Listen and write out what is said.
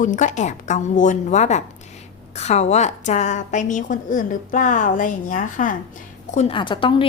คุณก็แอบกังวลว่าแบบ เขาอะจะไปมีคนอื่นหรือเปล่าอะไรอย่างเงี้ยค่ะ คุณอาจจะต้องเรียน